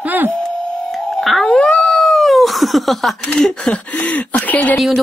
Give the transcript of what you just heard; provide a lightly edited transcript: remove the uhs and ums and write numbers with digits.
Au. Oke, jadi untuk